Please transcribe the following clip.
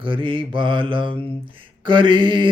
गरीबाला. करी.